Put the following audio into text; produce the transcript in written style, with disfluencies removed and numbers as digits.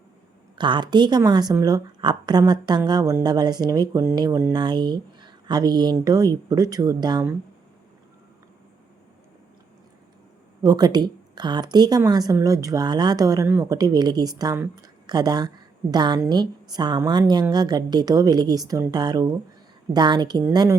కార్తీక మాసంలో అప్రమత్తంగా ఉండవలసినవి కొన్ని ఉన్నాయి. అవి ఏంటో ఇప్పుడు చూద్దాం. 1. కార్తీక మాసంలో జ్వాలాతోరణం ఒకటి వెలిగిస్తాం కదా, దాన్ని సామాన్యంగా గడ్డితో వెలిగిస్తుంటారు. దాని కింద.